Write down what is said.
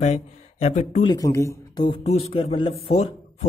यहाँ पे 2 लिखेंगे तो 2 स्क्वायर मतलब 4, 4।